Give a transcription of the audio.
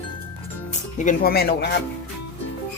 นี่เป็นพ่อแม่นกนะครับ